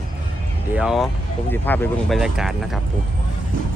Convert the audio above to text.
เดี๋ยวผมจะพาไปเบิ่งบรรยากาศนะครับผม